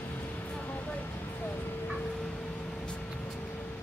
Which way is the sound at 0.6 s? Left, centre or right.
Left.